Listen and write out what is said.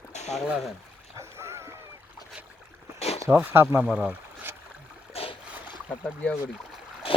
পাগলা ফ্যান। সব 7 নাম্বার হবে। সাতটা বিয়া করি।